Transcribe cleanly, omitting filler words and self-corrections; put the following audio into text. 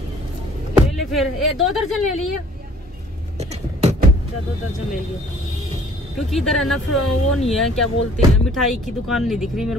ले ले फिर, ये 2 दर्जन ले लिए, 2 दर्जन ले लियो, क्योंकि इधर है ना वो नहीं है, क्या बोलते हैं, मिठाई की दुकान नहीं दिख रही मेरे।